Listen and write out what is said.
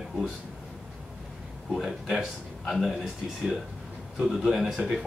Who had deaths under anesthesia. So to do anesthetic.